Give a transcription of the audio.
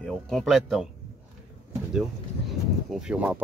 É o completão, entendeu? Vamos filmar.